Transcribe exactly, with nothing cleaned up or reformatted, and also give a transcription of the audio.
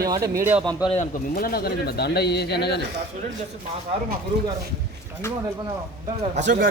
అంటే మీడియా పంపలేదు అనుకో, మిమ్మల్ని కనీసం దండ చేసి కానీ. మా సారు, మా గురువు గారు సంఘం ఉంటారు కదా. అశోక్ గారు.